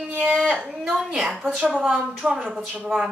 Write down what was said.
Nie, no nie, potrzebowałam, czułam, że potrzebowałam.